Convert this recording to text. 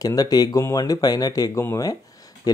కింద టేక్ గుమ్మం అండి, పైన టేక్ గుమ్మమే.